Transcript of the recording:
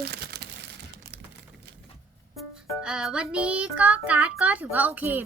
วันนี้ก็การ์ดก็ถือว่าโอเค